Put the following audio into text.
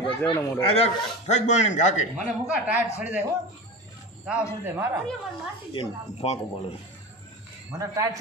મને મુકા ટાઈટ સડી જાય હો, તાવ સડી જાય મારા. એમ ફાંકો પડે. મને ટાઈટ.